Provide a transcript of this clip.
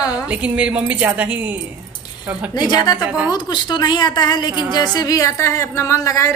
लेकिन मेरी मम्मी ज्यादा ही थोड़ा भक्ति भाव में नहीं, ज्यादा तो बहुत कुछ तो नहीं आता है, लेकिन जैसे भी आता है अपना मन लगाए।